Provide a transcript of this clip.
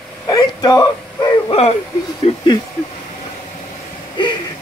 I thought my world into pieces.